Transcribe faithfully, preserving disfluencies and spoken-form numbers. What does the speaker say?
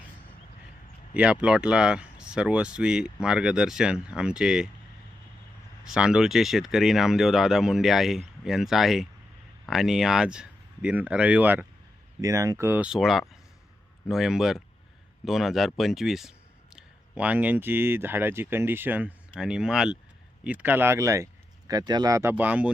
या प्लॉटला सर्वस्वी मार्गदर्शन आमचे सांडोळचे शेतकरी नामदेव दादा मुंडे आहे यांचं आहे. आणि आज दिन रविवार, दिनांक सोळा नोव्हेंबर दोन हजार पंचवीस. वांग्यांची झाडाची कंडिशन आणि माल इतका लागला आहे का त्याला आता बांबू.